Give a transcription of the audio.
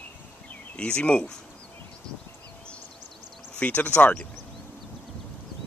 Easy move. Feet to the target.